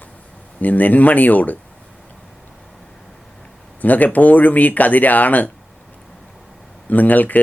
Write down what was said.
ഇനി നെന്മണിയോട്, നിങ്ങൾക്കെപ്പോഴും ഈ കതിരാണ് നിങ്ങൾക്ക്.